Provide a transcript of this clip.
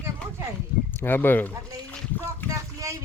હા, બરોબર. એટલે ઈ ચોક દાસી આવી.